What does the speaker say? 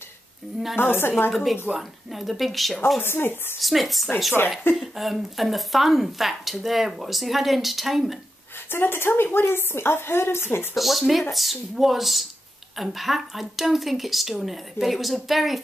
No, the big one. No, the big shelter. Oh, Smith's. Smith's, that's right. Yeah. And the fun factor there was you had entertainment. So now tell me, what is Smith's? I've heard of Smith's, but what Smith's was, and perhaps, I don't think it's still there, but it was a very